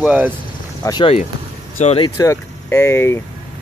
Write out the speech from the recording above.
Was, I'll show you. So they took a